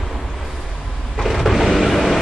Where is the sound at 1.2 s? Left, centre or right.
Centre.